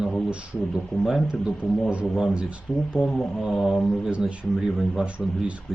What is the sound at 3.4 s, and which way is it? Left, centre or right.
Speech, centre.